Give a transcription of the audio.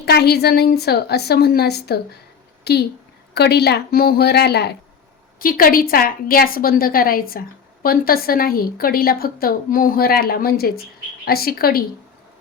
काही जणांचं असं म्हणणं असतं की कढीला मोहर आला की कढीचा गॅस बंद करायचा, पण तसं नाही. कढीला फक्त मोहर आला म्हणजेच अशी कढी.